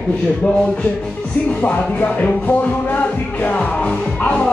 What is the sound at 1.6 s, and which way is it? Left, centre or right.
Speech, left.